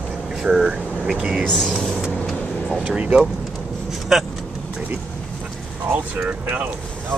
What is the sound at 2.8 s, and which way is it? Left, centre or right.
Speech, centre.